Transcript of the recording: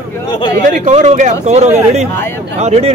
उधर ही कवर हो गया, कवर हो गया, रेडी, हाँ रेडी।